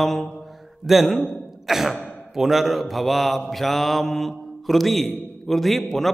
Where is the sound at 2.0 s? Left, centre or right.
Left.